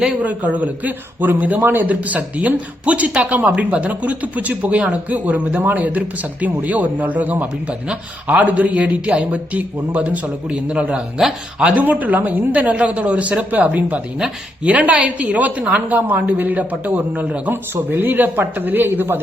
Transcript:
இலையுறை கழுகுகளுக்கு ஒரு மிதமான எதிர்ப்பு சக்தியும், பூச்சி தாக்கம் அப்படின்னு பார்த்தீங்கன்னா குருத்து பூச்சி புகையானுக்கு ஒரு மிதமான எதிர்ப்பு சக்தியும் உடைய ஒரு நெல் ரகம் அப்படின்னு பார்த்தீங்கன்னா ஆடுதுறை ADT 59 சொல்லக்கூடிய இந்த நெல் ரகங்க. அது மட்டும் இல்லாம இந்த நெல் ரகத்தோட ஒரு சிறப்பு அப்படின்னு பார்த்தீங்கன்னா 2024ஆம் ஆண்டு வெளியிடப்பட்ட ஒரு நெல் ரகம். ஸோ வெளியிடப்பட்டதிலேயே இது.